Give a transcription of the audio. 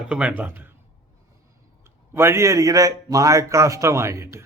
ആർക്കും വേണ്ടാണ്ട് വഴിയരികിലെ നായക്കാഷ്ടമായിട്ട്.